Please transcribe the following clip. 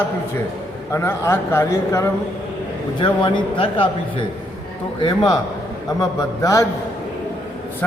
આપી છે અને આ કાર્યક્રમ ઉજવવાની તક આપી છે, તો એમાં અમે બધા જ.